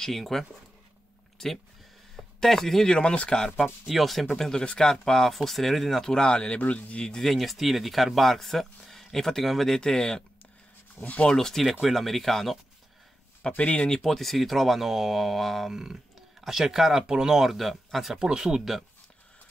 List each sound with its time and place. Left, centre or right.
0.0 s a man's voice: centre
3.0 s speech: left
3.5 s speech: centre
4.4 s speech: centre
6.6 s a man's voice: left
7.2 s speech: centre
9.8 s speech: centre
11.0 s speech: left
11.3 s speech: centre
13.6 s speech: left
14.0 s speech: centre
15.7 s speech: centre
17.3 s speech: centre